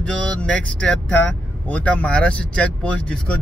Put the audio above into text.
जो next step था वो था महाराष्ट्र चेक पोस्ट, जिसको।